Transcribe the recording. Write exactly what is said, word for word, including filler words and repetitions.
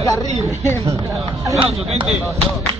Carril. Aplauso, gente.